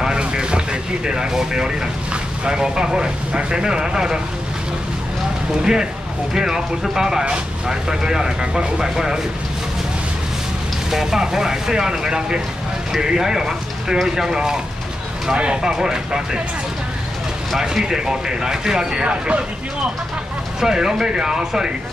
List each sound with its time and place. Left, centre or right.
0.0 s vehicle: centre
2.4 s speech: centre
5.6 s speech: centre
10.9 s speech: centre
15.3 s speech: right
15.6 s speech: centre
17.6 s speech: centre
19.0 s speech: right
20.6 s speech: centre